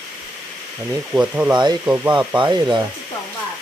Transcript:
อันนี้ขวดเท่าไหร่ก็ว่าไปล่ะ 12 บาท